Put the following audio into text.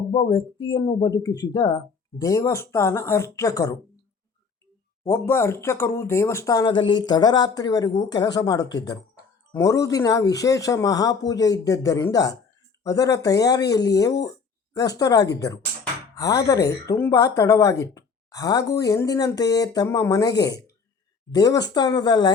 ಒಬ್ಬ ವ್ಯಕ್ತಿಯನ್ನು ಬದುಕಿಸಿದ ದೇವಸ್ಥಾನ ಅರ್ಚಕರು. ಒಬ್ಬ ಅರ್ಚಕರು ದೇವಸ್ಥಾನದಲ್ಲಿ ತಡರಾತ್ರಿವರೆಗೂ ಕೆಲಸ ಮಾಡುತ್ತಿದ್ದರು. ಮರುದಿನ ವಿಶೇಷ ಮಹಾಪೂಜೆ ಇದ್ದಿದ್ದರಿಂದ ಅದರ ತಯಾರಿಯಲ್ಲಿಯೇ ವ್ಯಸ್ತರಾಗಿದ್ದರು. ಆದರೆ ತುಂಬ ತಡವಾಗಿತ್ತು ಹಾಗೂ ಎಂದಿನಂತೆಯೇ ತಮ್ಮ ಮನೆಗೆ ದೇವಸ್ಥಾನದ.